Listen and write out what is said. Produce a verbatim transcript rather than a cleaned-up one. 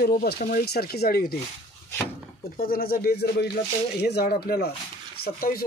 रोप असल्यामुळे एकसारखी जाडी होते. उत्पादनाचा बेस जर बघितला तर हे झाड आपल्याला सत्तावीस.